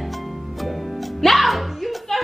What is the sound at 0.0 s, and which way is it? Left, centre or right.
Music, centre.